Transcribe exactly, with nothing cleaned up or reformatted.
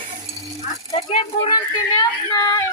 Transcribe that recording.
Lagyan kurang ti milk na.